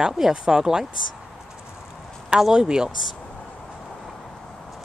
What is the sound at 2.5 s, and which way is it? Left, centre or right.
Speech, right.